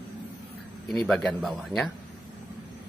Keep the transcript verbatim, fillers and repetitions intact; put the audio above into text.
Ini bagian bawahnya.